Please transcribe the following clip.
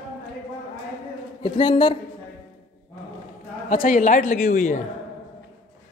इतने अंदर? अच्छा, ये लाइट लगी हुई है।